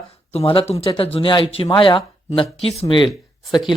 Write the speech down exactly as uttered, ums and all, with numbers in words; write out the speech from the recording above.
तुम्हाला तुमच्या त्या जुन्या आईची माया नक्कीच मिळेल. सखी.